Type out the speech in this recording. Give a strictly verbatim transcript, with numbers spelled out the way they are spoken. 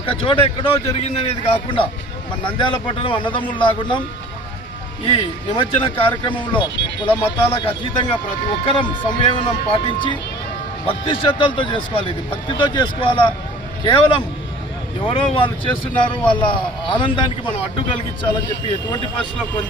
ఒక చోట ఎక్కడో జరిగిందనేది కాకుండా మన నంద్యాల పట్టణం అన్నదమ్ములు లాగున్నాం. ఈ నిమజ్జన కార్యక్రమంలో కుల మతాలకు అతీతంగా ప్రతి ఒక్కరం సంయమనం పాటించి భక్తి శ్రద్ధలతో చేసుకోవాలి. ఇది భక్తితో చేసుకోవాలా. కేవలం ఎవరో వాళ్ళు చేస్తున్నారు, వాళ్ళ ఆనందానికి మనం అడ్డు కలిగించాలని చెప్పి ఎటువంటి పరిస్థితుల్లో కొన్ని.